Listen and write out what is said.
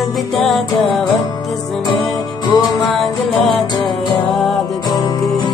बिताता वक्त समय वो मांग लाता याद करके।